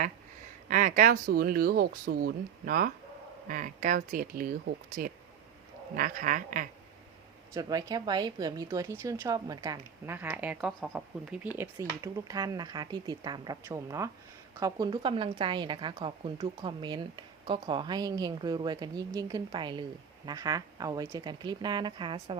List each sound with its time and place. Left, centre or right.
0.7 s speech: right
7.5 s a woman's voice: centre